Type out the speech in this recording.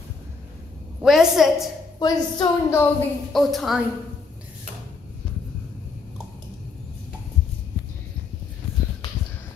Where is it? What is so lonely all time?